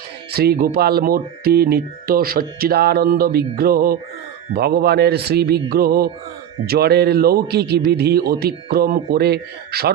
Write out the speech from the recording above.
শ্রী গোপাল মূর্তি নিত্য সচ্চিদানন্দ বিগ্রহ। ভগবানের শ্রী বিগ্রহ জড়ের লৌকিক বিধি অতিক্রম করে।